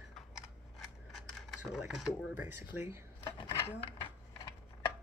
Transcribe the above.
So like a door, basically. There we go.